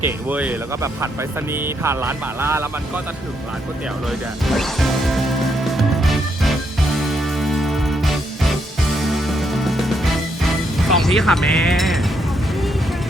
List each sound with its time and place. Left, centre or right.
0.0 s speech: centre
4.4 s speech: centre
5.6 s music: centre